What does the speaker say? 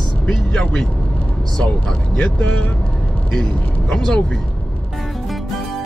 Piauí. Solta a vinheta e vamos ouvir.